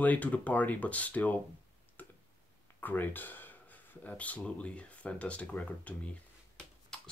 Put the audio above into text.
Late to the party, but still great. Absolutely fantastic record to me.